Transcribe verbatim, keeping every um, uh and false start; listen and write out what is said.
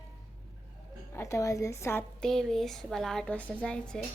आता वाजले सात तेवीस. मला आठ वाजता जायचं आहे.